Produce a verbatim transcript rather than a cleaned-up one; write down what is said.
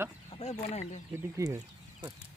এইটো কি হয়?